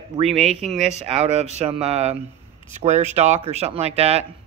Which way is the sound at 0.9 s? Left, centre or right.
Right.